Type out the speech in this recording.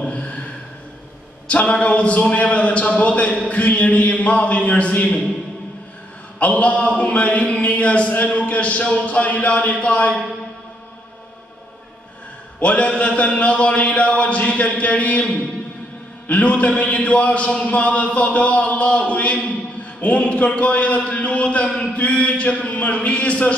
Ça na ka udhëzu neve dhe ça bote ky njeri i madh i njerëzimit. Allahumma inni as'aluka ash-shawqa ila liqa'ik wa ladhata an-nadhari ila wajhika al-karim. Lutem me një dua shumë të madhe, thotë: O Allahu im, unë të kërkoj edhe të lutem ty që të më rrisësh.